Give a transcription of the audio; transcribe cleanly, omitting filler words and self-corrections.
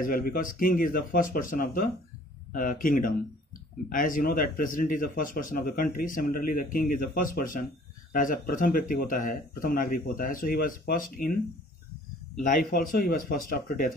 As well, because king is the first person of the kingdom. As you know that president is the first person of the country, similarly the king is the first person. राजा प्रथम व्यक्ति होता है, प्रथम नागरिक होता है। So he was first in life also, he was first after death.